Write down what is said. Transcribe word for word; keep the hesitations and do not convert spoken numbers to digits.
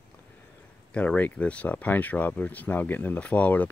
Gotta rake this uh, pine straw, but it's now getting in the fall where the